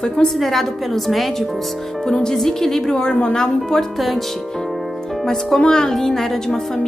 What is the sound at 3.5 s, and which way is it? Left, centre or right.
Speech, centre.